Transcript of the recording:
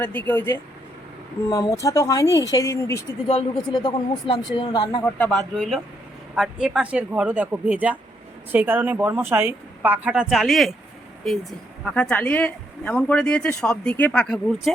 দিকে ওই যে মোছা তো হয়নি, সেই দিন বৃষ্টিতে জল ঢুকেছিল তখন মুছলাম, সেজন্য রান্নাঘরটা বাদ রইলো। আর এ পাশের ঘরও দেখো ভেজা, সেই কারণে বর্মশাই পাখাটা চালিয়ে, এই যে পাখা চালিয়ে এমন করে দিয়েছে, সব দিকে পাখা ঘুরছে।